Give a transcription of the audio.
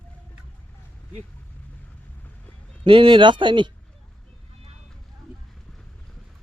নি নি রাস্তায় নি।